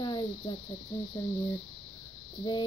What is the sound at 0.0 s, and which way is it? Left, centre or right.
Cricket, centre.